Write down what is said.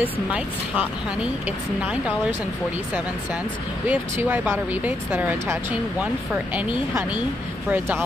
This Mike's Hot Honey, it's $9.47. We have two Ibotta rebates that are attaching, one for any honey for $1.